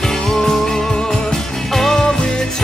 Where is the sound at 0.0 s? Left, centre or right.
Centre.